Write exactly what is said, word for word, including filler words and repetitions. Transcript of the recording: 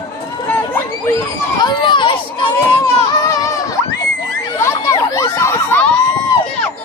الله اشترينا.